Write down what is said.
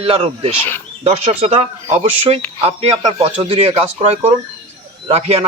উদ্দেশ্যে। দর্শক শ্রোতা, অবশ্যই আপনি আপনার পছন্দনীয় গাছ ক্রয় করুন রাফিয়া।